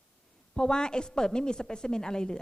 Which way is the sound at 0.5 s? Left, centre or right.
Centre.